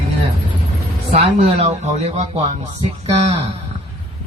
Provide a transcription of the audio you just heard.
เนี่ย ซ้ายมือเราเขาเรียกว่ากวางซิก้า